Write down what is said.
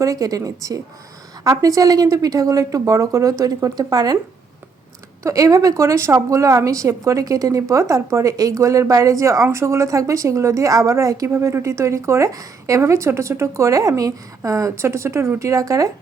করে কেটে নিচ্ছি। আপনি চাইলে কিন্তু পিঠাগুলো একটু বড় করেও তৈরি করতে পারেন। তো এভাবে করে সবগুলো আমি শেপ করে কেটে নিব। তারপরে এই গোলের বাইরে যে অংশগুলো থাকবে সেগুলো দিয়ে আবারও একইভাবে রুটি তৈরি করে এভাবে ছোট ছোট করে আমি ছোট ছোট রুটির আকারে।